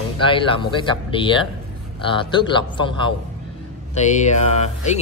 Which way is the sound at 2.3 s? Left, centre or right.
Centre.